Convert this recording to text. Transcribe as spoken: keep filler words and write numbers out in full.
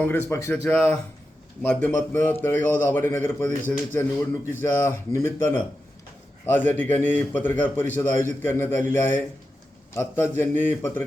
काँग्रेस पक्षाच्या माध्यमातून तळेगाव दाभाडे नगर परिषदेच्या निवडणुकीच्या निमित्तानं आज या ठिकाणी पत्रकार परिषद आयोजित करण्यात आलेली आहे. आत्ताच ज्यांनी पत्रकार